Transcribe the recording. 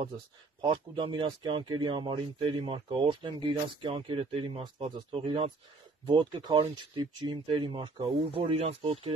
Փառք կու տամ իրանց կյանքերի համար, իմ Տեր իմ արքա, օրհնեմ իրանց կյանքերը, Տեր իմ Աստվածս, թող իրանց ոտքը քարին չդիպչի, իմ Տեր իմ արքա, ուր որ իրանց ոտքերը։